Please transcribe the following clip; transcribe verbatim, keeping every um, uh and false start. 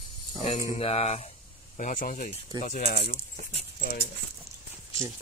And uh, 我要装这里，到这边来录。呃。